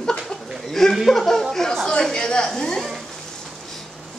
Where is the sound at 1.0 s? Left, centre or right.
Centre.